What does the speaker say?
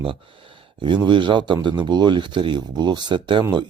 Він виїжджав там, де не було ліхтарів, було все темно.